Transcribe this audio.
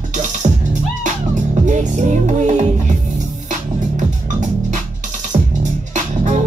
Makes me weak.